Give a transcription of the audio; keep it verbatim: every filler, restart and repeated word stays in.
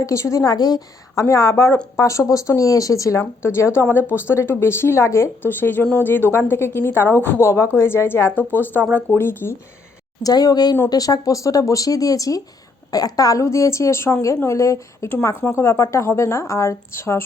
কিছুদিন আগেই আমি আবার পাঁচশো পোস্ত নিয়ে এসেছিলাম। তো যেহেতু আমাদের পোস্তটা একটু বেশি লাগে, তো সেই জন্য যে দোকান থেকে কিনি তারাও খুব অবাক হয়ে যায় যে এত পোস্ত আমরা করি কি। যাই হোক, এই নোটে শাক পোস্তটা বসিয়ে দিয়েছি, একটা আলু দিয়েছি এর সঙ্গে, নইলে একটু মাখো মাখো ব্যাপারটা হবে না। আর।